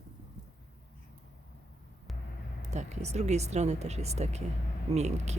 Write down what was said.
Tak, i z drugiej strony też jest takie miękkie.